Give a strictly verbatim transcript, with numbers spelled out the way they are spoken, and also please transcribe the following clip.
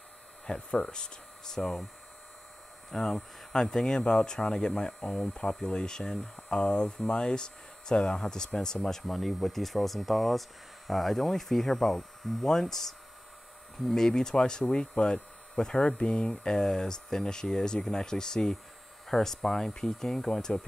head first. So um, I'm thinking about trying to get my own population of mice so that I don't have to spend so much money with these frozen thaws. Uh, I only feed her about once, maybe twice a week, but with her being as thin as she is, you can actually see her spine peaking, going to a